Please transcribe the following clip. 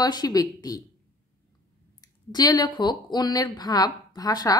বয়সী ব্যক্তি। যে লেখক অন্যের ভাব, ভাষা।